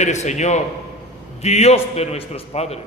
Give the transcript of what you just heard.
Eres, Señor, Dios de nuestros padres.